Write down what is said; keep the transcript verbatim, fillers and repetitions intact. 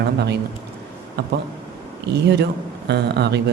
പറയുന്നു. അപ്പോൾ ഈ ഒരു അറിവ്.